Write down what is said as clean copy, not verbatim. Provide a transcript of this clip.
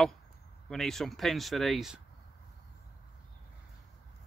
We need some pins for these.